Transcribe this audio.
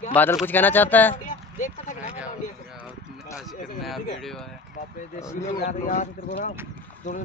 बादल कुछ कहना चाहता है? आज का नया वीडियो है।